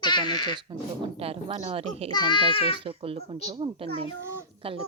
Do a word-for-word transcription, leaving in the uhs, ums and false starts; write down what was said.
పట్టుకొని చూసుకుంటూ ఉంటారు. మనోహరి ఇదంతా చూస్తూ కుళ్ళుకుంటూ ఉంటుంది. కళ్ళు.